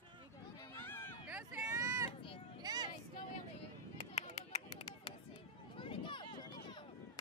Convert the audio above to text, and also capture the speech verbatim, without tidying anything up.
Go, Sarah! Yes! Nice, go, Ellie. Go, go, go, go, go, go, go. Turn it go, turn it go.